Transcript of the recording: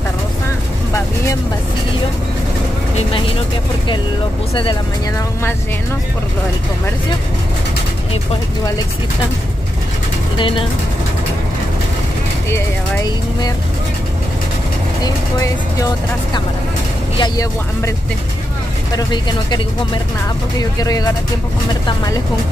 Rosa va bien vacío. Me imagino que es porque los buses de la mañana van más llenos por lo del comercio. Y pues aquí va Alexita, nena. Y allá va Inmer. Y pues yo otras cámaras. Y ya llevo hambre usted. Pero fíjate que no he querido comer nada porque yo quiero llegar a tiempo a comer tamales con